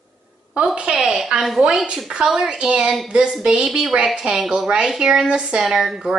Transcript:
Okay, I'm going to color in this baby rectangle right here in the center gray.